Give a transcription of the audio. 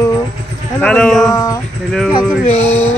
Hello. Hello.